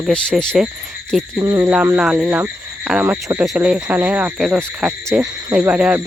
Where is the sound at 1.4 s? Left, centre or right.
Right.